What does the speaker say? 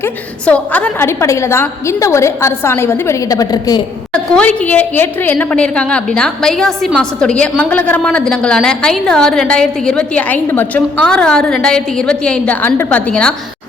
So அதன் அடிப்படையில் தான் இந்த ஒரு அரசாணை வந்து வெளியிடப்பட்டிருக்கு. கோரிக்கையை ஏற்று என்ன பண்ணியிருக்காங்க அப்படின்னா, வைகாசி மாசத்துடைய மங்களகரமான தினங்களான 5/6/2025 மற்றும் 6/6/2025 அன்று பார்த்தீங்கன்னா